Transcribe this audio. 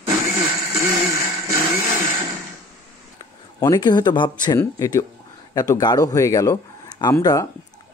অনেকে হয়তো ভাবছেন এটি এত গাঢ় হয়ে গেল। আমরা